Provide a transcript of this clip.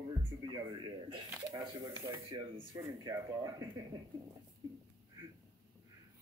Over to the other ear. Now she looks like she has a swimming cap on.